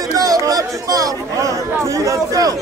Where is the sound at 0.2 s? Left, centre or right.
Right.